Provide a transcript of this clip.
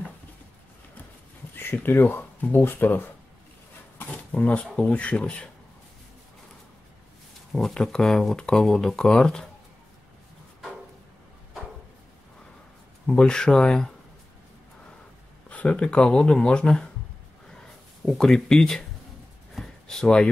С 4 бустеров у нас получилась вот такая вот колода карт. Большая. С этой колоды можно укрепить свою.